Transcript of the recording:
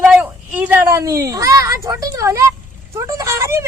ઈ દાડાની. હા, આ છોટું તો હલે, છોટું તો હારી.